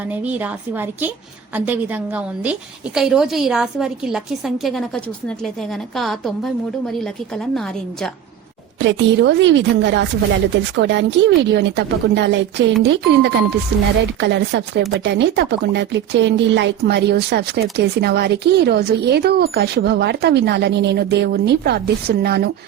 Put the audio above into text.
అనేవి ఈ రాశి వారికి అందే విధంగా ఉంది. ఇక ఈ రోజు ఈ రాశి వారికి లక్కీ సంఖ్య గనక చూసినట్లయితే గనక 93 మరియు లక్కీ కలర్ నారింజ. ప్రతిరోజు ఈ విధంగా రాశి ఫలాలు తెలుసుకోవడానికి వీడియోని తప్పకుండా లైక్ చేయండి. క్రింద కనిపిస్తున్న red colour subscribe button ని తప్పకుండా క్లిక్ చేయండి. లైక్ మరియు సబ్స్క్రైబ్ చేసిన వారికి ఈ రోజు ఏదో ఒక శుభవార్త వినాలని నేను దేవుణ్ణి ప్రార్థిస్తున్నాను.